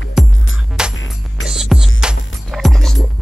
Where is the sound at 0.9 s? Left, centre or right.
Left.